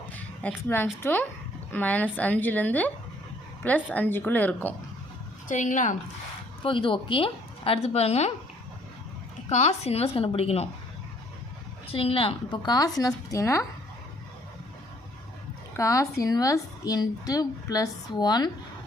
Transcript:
X belongs to minus 5லேருந்து plus 5க்குள்ளே இருக்கும், சரிங்களா? இப்போ இது ஓகே. அடுத்து பாருங்கள், காஸ் இன்வர்ஸ் கண்டுபிடிக்கணும், சரிங்களா? இப்போ காஸ் இன்வர்ஸ் பார்த்தீங்கன்னா, cos inverse into plus one.